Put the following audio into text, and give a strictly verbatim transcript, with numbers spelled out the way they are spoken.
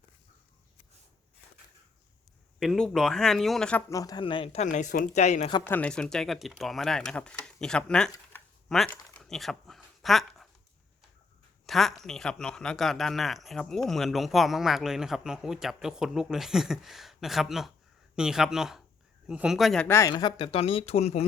เป็นรูปหล่อห้านิ้วนะครับเนาะท่านไหนท่านไหนสนใจนะครับ ท่านไหนสนใจก็ติดต่อมาได้นะครับ นี่ครับนะ มะนี่ครับพระ ทะนี่ครับเนาะแล้วก็ด้านหน้านะครับโอ้เหมือนหลวงพ่อมากๆเลยนะครับเนาะโอ้จับแล้วขนลุกเลย นะครับเนาะนี่ครับเนาะ ผมก็อยากได้นะครับ แต่ตอนนี้ทุนผม